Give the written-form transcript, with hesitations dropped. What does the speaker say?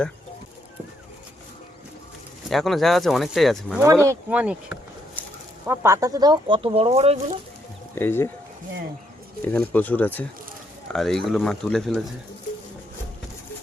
এখনো যা আছে অনেকটাই আছে মা, না বলো? অনেক অনেক। আমার পাতাতে দেখো কত বড় বড় এগুলো। এই যে হ্যাঁ, এখানে প্রচুর আছে, আর এইগুলো মা তুলে ফেলেছে।